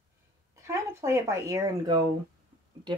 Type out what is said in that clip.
Kind of play it by ear and go different.